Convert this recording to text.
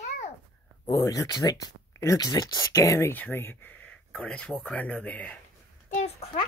Oh, it looks a bit scary to me. Come on, let's walk around over here. There's cracks.